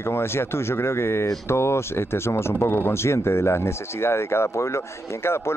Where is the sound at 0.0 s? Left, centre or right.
Left.